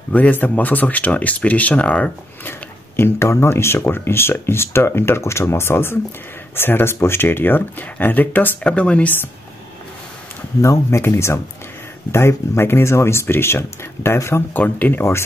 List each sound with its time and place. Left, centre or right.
0.1 s speech: left
3.0 s speech: left
8.6 s speech: centre
10.6 s speech: left
14.6 s speech: left